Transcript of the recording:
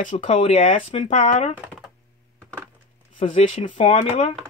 Some Coty Airspun powder, Physician Formula.